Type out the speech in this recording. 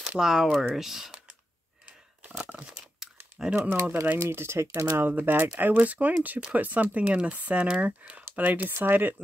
flowers. I don't know that I need to take them out of the bag. I was going to put something in the center, but I decided